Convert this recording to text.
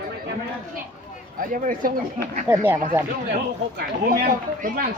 เอายังไม่ได้ส่ง แม่มาสั่น บ่แม่นเพิ่นว่าง